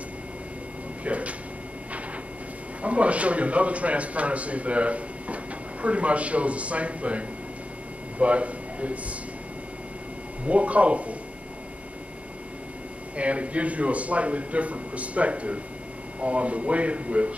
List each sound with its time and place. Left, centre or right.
1.0 s speech: right
2.8 s a man's voice: right
10.4 s speech: right
13.1 s speech: right